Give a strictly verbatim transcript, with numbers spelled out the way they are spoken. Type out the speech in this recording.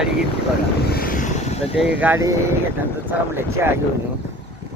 गाडी घेतली बघा. तर ते गाडी घेतल्यानंतर चला म्हणजे चहा घेऊन येऊ.